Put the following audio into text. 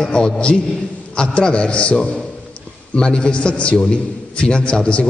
Oggi attraverso manifestazioni finanziate secondo